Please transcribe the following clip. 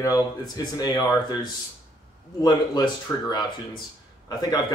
You know, it's an AR. There's limitless trigger options. I think I've got